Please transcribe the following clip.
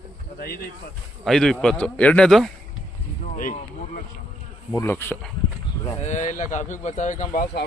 5.20. ಎರಡನೇದು 3 ಲಕ್ಷ. ಇಲ್ಲ, ಕಾಫಿ.